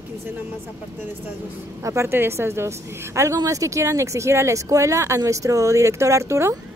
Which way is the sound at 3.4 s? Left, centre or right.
Right.